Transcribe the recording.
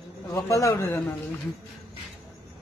ଗୋପାଳ ଉଠେଇ।